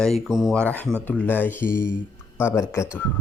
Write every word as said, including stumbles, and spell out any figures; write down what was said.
আলাইকুম ওয়া রাহমাতুল্লাহি ওয়া বারাকাতুহু।